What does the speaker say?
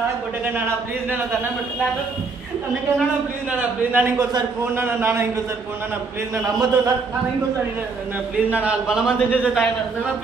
కొట్టకండి నాన్న, ప్లీజ్ నాన్న, దండం పెట్టు నాన్న, అందుకే నాన్న ప్లీజ్ నాన్న, ప్లీజ్ నాన్న, ఇంకోసారి ఫోన్ నాన్న, నాన్న ఇంకోసారి ఫోన్ నాన్న, ప్లీజ్ నాన్న, అమ్మతో నాన్న ఇంకోసారి నాన్న, ప్లీజ్ నాన్న, బలవంతం చేసే తాగిన.